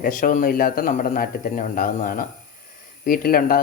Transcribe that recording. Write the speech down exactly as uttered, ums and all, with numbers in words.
വിഷമൊന്നും ഇല്ലാത്ത നമ്മുടെ നാട്ടിൽ തന്നെ ഉണ്ടാകുന്നതാണ്. വീട്ടിലുണ്ടാകുന്ന.